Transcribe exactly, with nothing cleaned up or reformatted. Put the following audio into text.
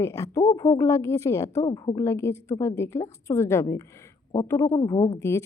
এত ভোগ লাগিয়েছে, এত ভোগ লাগিয়েছে, তোমরা দেখলে আশ্চর্য যাবে কত রকম ভোগ দিয়েছে।